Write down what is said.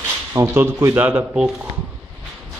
Então todo cuidado é pouco.